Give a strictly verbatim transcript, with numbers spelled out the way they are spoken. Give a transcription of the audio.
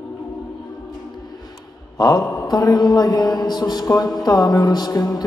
Alttarilla Jeesus koittaa myrskyn.